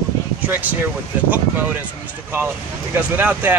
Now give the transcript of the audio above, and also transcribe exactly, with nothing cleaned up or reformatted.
Tricks here with the hook mode, as we used to call it, because without that,